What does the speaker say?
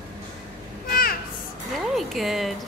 Very good.